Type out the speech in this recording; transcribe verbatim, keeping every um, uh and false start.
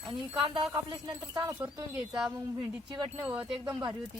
आणि कांदा कापल्याच्या नंतर चांगला परतून घ्यायचा, मग भेंडी चिकट नाही होत, एकदम भारी होती.